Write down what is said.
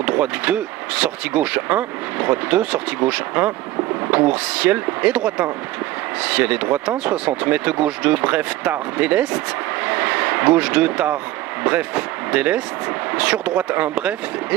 Droite 2, sortie gauche 1, droite 2, sortie gauche 1, pour ciel et droite 1. Ciel et droite 1, 60 mètres, gauche 2, bref, tard, déleste. Gauche 2, tard, bref, déleste. Sur droite 1, bref, et